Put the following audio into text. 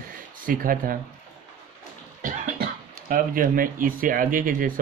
सीखा था। अब जो मैं इससे आगे के जो।